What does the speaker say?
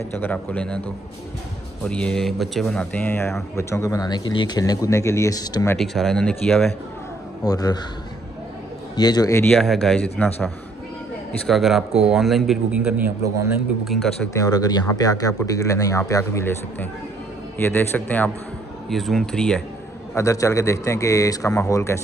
अगर आपको लेना है तो। और ये बच्चे बनाते हैं या बच्चों के बनाने के लिए, खेलने कूदने के लिए सिस्टमेटिक सारा इन्होंने किया हुआ है। और ये जो एरिया है गाइस इतना सा, इसका अगर आपको ऑनलाइन भी बुकिंग करनी है आप लोग ऑनलाइन भी बुकिंग कर सकते हैं, और अगर यहाँ पे आके आपको टिकट लेना है यहाँ पे आके भी ले सकते हैं। ये देख सकते हैं आप, ये जोन 3 है। अदर चल के देखते हैं कि इसका माहौल कैसे।